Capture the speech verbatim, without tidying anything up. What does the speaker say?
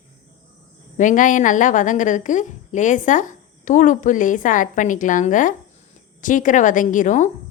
வெங்காயம் நல்லா வதங்குறதுக்கு லேசாக தூள் உப்பு லேசாக ஆட் பண்ணிக்கலாங்க. சீக்கிரம் வதங்கிரும்.